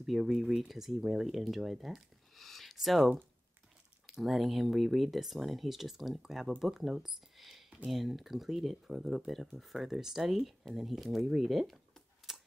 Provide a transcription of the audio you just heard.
Be a reread because he really enjoyed that. So I'm letting him reread this one, and he's just going to grab a book notes and complete it for a little bit of a further study, and then he can reread it.